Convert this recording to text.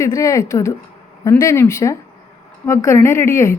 ಇದ್ದರೆ ಆಯಿತು, ಅದು ಒಂದೇ ನಿಮಿಷ ಒಗ್ಗರಣೆ ರೆಡಿ ಆಯಿತು.